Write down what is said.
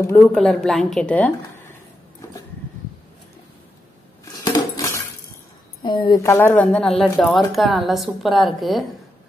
Blue colour blanket. இது colour வந்து நல்லா டார்க்காக நல்லா சூப்பராக இருக்குது.